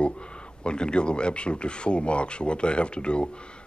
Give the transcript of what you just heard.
One can give them absolutely full marks for what they have to do.